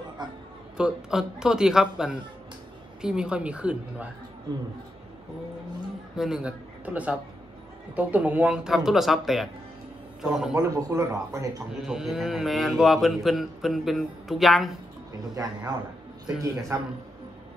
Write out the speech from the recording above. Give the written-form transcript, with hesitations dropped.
โทษทีครับ อัน พี่ไม่ค่อยมีคลื่น เพิ่นว่า โอ้ย หน่วยหนึ่งก็โทรศัพท์ตกต้นมะม่วงทับโทรศัพท์แตก แต่ว่าผมบ่ลืมบุญคุณเลาดอก ว่าเฮ็ดช่องยูทูบเฮ็ดหยังให้ แม่น เพราะว่าเพิ่นเป็นทุกอย่าง เป็นทุกอย่างให้เฮาล่ะ แต่กี้ก็ส่ำ